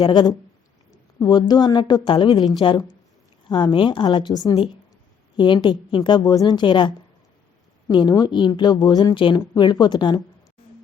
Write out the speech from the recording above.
జరగదు. వద్దు అన్నట్టు తల విదిలించారు. ఆమె అలా చూసింది. ఏంటి ఇంకా భోజనం చేయరా? నేను ఈ ఇంట్లో భోజనం చేయను, వెళ్ళిపోతున్నాను.